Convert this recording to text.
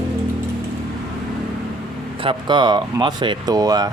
ครับก็ MOSFET ตัว